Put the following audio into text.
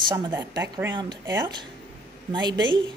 Some of that background out, maybe.